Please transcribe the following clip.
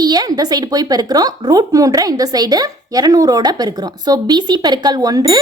இந்த சைடு போய் பெருக்கிறோம், ரூட் 3 இந்த சைடு 200ஓட பெருக்கிறோம். ஸோ பிசி பெருக்கல் 1.